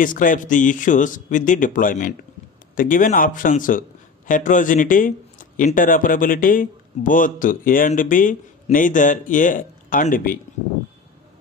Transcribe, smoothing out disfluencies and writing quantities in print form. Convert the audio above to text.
Describes the issues with the deployment. The given options: heterogeneity, interoperability, both A and B, neither A and B.